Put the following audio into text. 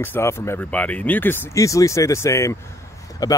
Stuff from everybody. And you could easily say the same about